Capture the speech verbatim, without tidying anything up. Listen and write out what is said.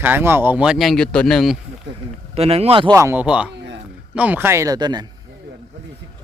ขายง้อออกหมดยังอยู่ตัวหนึ่ง ตัวนั้นง้อท้องบ่พ่อ แม่น นมไข่แล้วตัวนั้น เดือนพอดีสิบ